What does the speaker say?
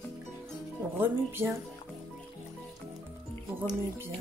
On remue bien. On remue bien.